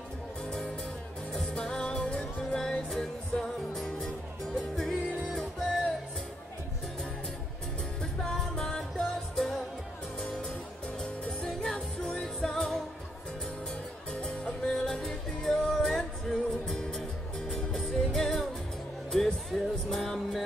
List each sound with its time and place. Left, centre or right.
0.5 s music: centre
8.0 s music: centre
11.4 s music: centre
14.1 s music: left
14.7 s music: centre